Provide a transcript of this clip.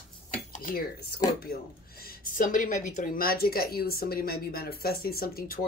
Here, Scorpio. Somebody might be throwing magic at you. Somebody might be manifesting something towards